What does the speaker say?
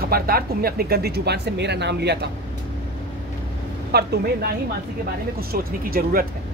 खबरदार, तुमने अपनी गंदी जुबान से मेरा नाम लिया था और तुम्हें ना ही मानसी के बारे में कुछ सोचने की जरूरत है।